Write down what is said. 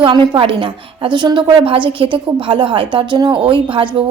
আমি পারি না। এত সুন্দর করে ভাজে, খেতে খুব ভালো হয়, তার জন্য ওই ভাজবো।